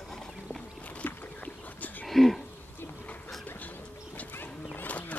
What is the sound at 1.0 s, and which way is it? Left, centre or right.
Boat, left.